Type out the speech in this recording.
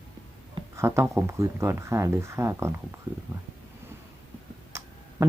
เขาต้องข่มขืนก่อนฆ่าหรือฆ่าก่อนข่มขืนวะ มัน